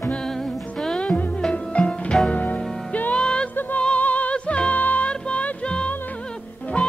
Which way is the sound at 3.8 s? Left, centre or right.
Left.